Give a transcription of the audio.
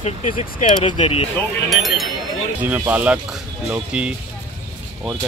56 का एवरेज दे रही है। जी में पालक, लौकी और क्या।